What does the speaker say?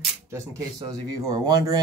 Just in case those of you who are wondering.